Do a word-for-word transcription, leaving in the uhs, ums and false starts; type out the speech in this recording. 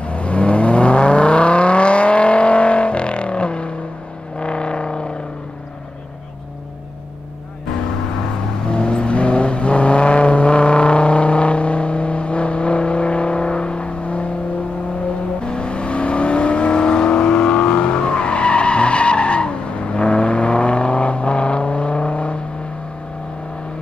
(no speech)